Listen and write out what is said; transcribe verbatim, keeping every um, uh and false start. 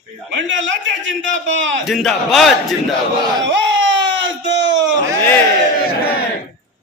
मंडल अध्यक्ष जिंदाबाद जिंदाबाद जिंदाबाद। आवाज दो।